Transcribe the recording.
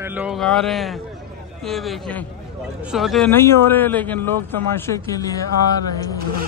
लोग आ रहे हैं, ये देखें सौदे नहीं हो रहे लेकिन लोग तमाशे के लिए आ रहे हैं।